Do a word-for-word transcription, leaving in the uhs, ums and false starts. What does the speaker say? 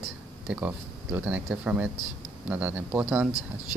Take off the connector from it, not that important.